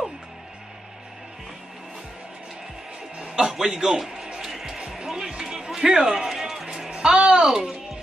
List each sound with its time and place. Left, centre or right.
3.2 s a man's voice: centre
4.0 s music: centre
5.9 s a man's voice: centre
6.2 s music: centre
6.9 s a sound: right
7.4 s a man's voice: centre